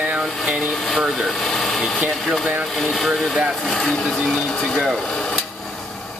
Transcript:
Down any further. You can't drill down any further, that's as deep as you need to go.